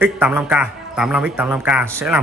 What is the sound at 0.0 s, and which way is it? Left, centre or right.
A man's voice, centre.